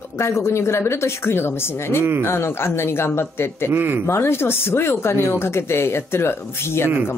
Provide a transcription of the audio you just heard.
外国に比べると低いのかもしれないね。あんなに頑張ってって。周りの人はすごいお金をかけてやってるフィギュアなんかも。